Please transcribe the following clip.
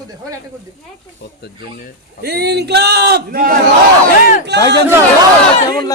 প্রত্যেক জন্য। ইনকলাব। ভাইজান, কেমন?